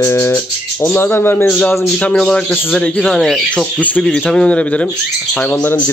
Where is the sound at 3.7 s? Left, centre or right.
Centre.